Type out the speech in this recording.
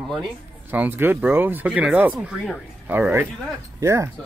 Money. Sounds good, bro. He's hooking it up. Some greenery. All right. Do that? Yeah.